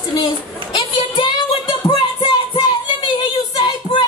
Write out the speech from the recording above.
Is, if you're down with the brat tat tat, let me hear you say brat.